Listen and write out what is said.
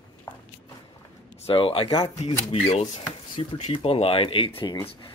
So I got these wheels super cheap online, 18s.